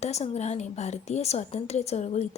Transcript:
संग्रहाने भारतीय स्वातंत्र्य चळवळीत.